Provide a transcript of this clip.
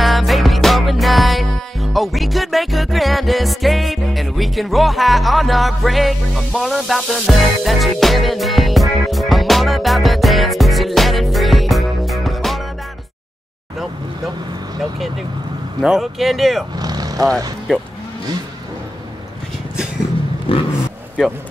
Baby, overnight. Or we could make a grand escape, and we can roll high on our break. I'm all about the love that you're giving me. I'm all about the dance moves you're letting free. I'm all about Nope, nope, no can do. No? No can do. All right, go. Go.